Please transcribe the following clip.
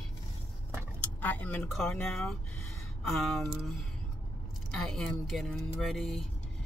I am in the car now. I am getting ready.